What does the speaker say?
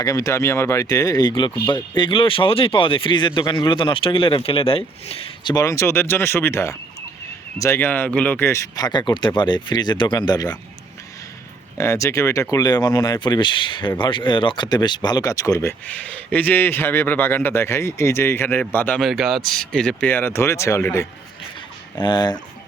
আগামীতে আমি আমার বাড়িতে এইগুলো সহজেই পাওয়া যায়। ফ্রিজের দোকানগুলো তো নষ্ট হয়ে গেলে এরা ফেলে দেয়, সে বরঞ্চ ওদের জন্য সুবিধা, জায়গাগুলোকে ফাঁকা করতে পারে ফ্রিজের দোকানদাররা। যে কেউ এটা করলে আমার মনে হয় পরিবেশ রক্ষাতে বেশ ভালো কাজ করবে। এই যে আমি এবার বাগানটা দেখাই, এই যে এখানে বাদামের গাছ, এই যে পেয়ারা ধরেছে অলরেডি।